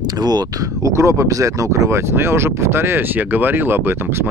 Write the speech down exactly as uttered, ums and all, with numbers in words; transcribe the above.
Вот. Укроп обязательно укрывать. Но я уже повторяюсь, я говорил об этом. Посмотрите.